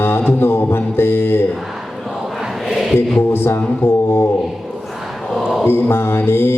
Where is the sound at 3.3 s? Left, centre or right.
Left.